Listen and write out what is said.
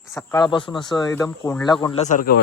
सकाळपासून असं एकदम कोंडला कोंडल्यासारखं.